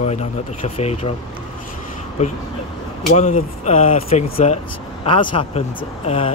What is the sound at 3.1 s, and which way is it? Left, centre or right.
Speech, left.